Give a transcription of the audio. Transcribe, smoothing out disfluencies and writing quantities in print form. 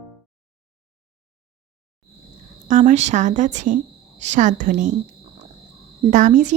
আমার স্বাদ আছে, সাধ্য নেই। দামি।